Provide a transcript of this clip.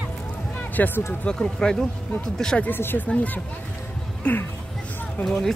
Сейчас тут вот вокруг пройду. Но тут дышать, если честно, нечем. Вон, видите,